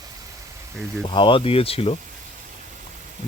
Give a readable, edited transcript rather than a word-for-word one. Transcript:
এই যে হাওয়া দিয়েছিল।